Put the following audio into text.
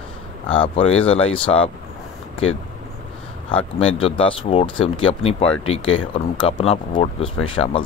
परवेज़ इलाही साहब के हक़ में जो 10 वोट थे उनकी अपनी पार्टी के और उनका अपना वोट भी उसमें शामिल।